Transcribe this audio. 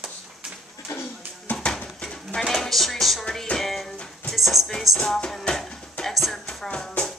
My name is Sheree Shorty, and this is based off an excerpt from